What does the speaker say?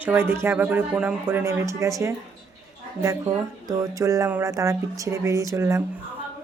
সবাই দেখে আবার করে প্রণাম করে নেবে, ঠিক আছে? দেখো তো চললাম আমরা, তারাপীঠ ছেড়ে বেরিয়ে চললাম।